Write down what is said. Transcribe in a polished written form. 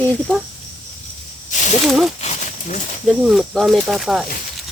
Pwede pa. Dalhin mo. Dalhin mo. Baka may papain.